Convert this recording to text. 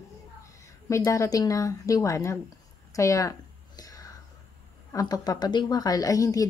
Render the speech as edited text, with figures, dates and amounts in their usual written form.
May darating na liwanag. Kaya ang pagpapatiwakal ay hindi